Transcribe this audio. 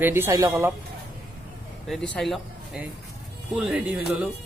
Ready চাই লওক, অলপ ৰেডি চাই লওক। এই ফুল ৰেডি হৈ গ'লো।